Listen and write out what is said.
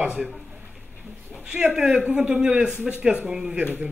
Și iată, cuvântul meu este să vă citesc un vers din